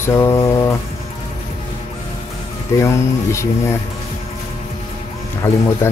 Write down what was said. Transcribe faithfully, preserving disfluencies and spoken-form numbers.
So, ito yung issue niya. Nakalimutan.